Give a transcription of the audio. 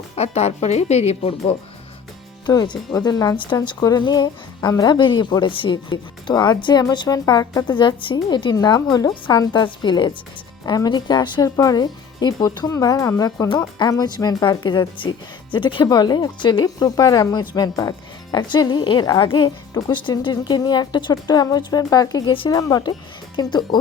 আর তারপরেই বেরিয়ে পড়বো। তো এই যে ওদের লাঞ্চ টাঞ্চ করে নিয়ে আমরা বেরিয়ে পড়েছি। তো আজ যে অ্যামিউজমেন্ট পার্কটাতে যাচ্ছি এটির নাম হলো সান্তাস ভিলেজ। আমেরিকা আসার পরে এই প্রথমবার আমরা কোনো অ্যামিউজমেন্ট পার্কে যাচ্ছি, যেটাকে বলে actually proper amusement park. Actually এর আগে টুকুস টিনটিনকে নিয়ে একটা ছোট্ট অ্যামিউজমেন্ট পার্কে গেছিলাম বটে, কিন্তু।